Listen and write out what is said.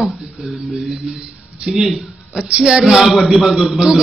मेरी अच्छी नहीं आई? अच्छी आ रही है। खराब कर दी, बंद कर, बंद कर।